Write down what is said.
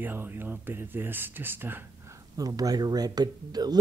A little bit of this, just a little brighter red, but a